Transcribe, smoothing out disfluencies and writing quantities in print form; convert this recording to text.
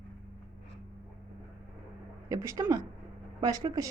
Yapıştı mı? Başka kaşık.